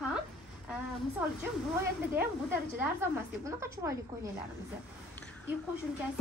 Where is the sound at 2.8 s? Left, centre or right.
Centre.